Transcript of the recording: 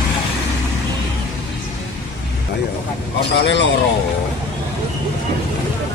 Ayo, kontole loro.